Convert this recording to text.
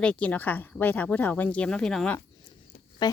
ได้กินหรอกค่ะ ไว้ถ้าผู้เฒ่าเพิ่นเก็บเนาะพี่น้องเนาะ ไป